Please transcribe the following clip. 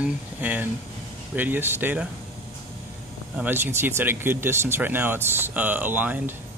And radius data. As you can see, it's at a good distance right now. It's aligned.